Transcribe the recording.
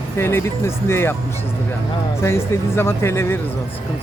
TL bitmesin diye yapmışızdır yani. Sen istediğin zaman TL veririz o sıkıntı.